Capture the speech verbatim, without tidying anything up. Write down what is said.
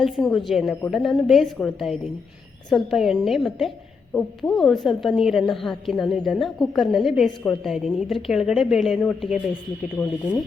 ಹಲಸಿನ ಗುಜ್ಜೆಯನ್ನು ಕೂಡ ನಾನು ಬೇಯಿಸ್ಕೊಳ್ತಾ ಇದ್ದೀನಿ. ಸ್ವಲ್ಪ ಎಣ್ಣೆ ಮತ್ತು ಉಪ್ಪು, ಸ್ವಲ್ಪ ನೀರನ್ನು ಹಾಕಿ ನಾನು ಇದನ್ನು ಕುಕ್ಕರ್ನಲ್ಲಿ ಬೇಯಿಸ್ಕೊಳ್ತಾ ಇದ್ದೀನಿ. ಇದ್ರ ಕೆಳಗಡೆ ಬೇಳೆಯನ್ನು ಒಟ್ಟಿಗೆ ಬೇಯಿಸ್ಲಿಕ್ಕೆ ಇಟ್ಕೊಂಡಿದ್ದೀನಿ.